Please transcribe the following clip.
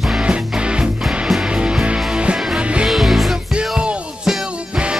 I need some fuel to